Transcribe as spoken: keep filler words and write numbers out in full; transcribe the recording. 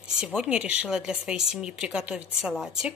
Сегодня решила для своей семьи приготовить салатик.